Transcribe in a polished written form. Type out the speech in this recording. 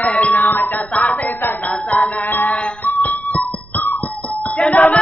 Rina wacha sase tazazana.